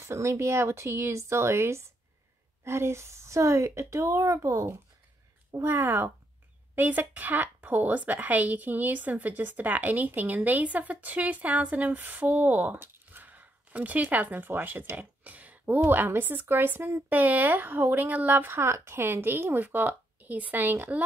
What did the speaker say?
Definitely be able to use those. That is so adorable. Wow. These are cat paws, but hey, you can use them for just about anything. And these are for 2004. From 2004, I should say. Ooh, our Mrs. Grossman bear holding a love heart candy. We've got, he's saying,